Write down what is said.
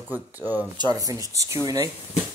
Quick, try to finish this Q&A.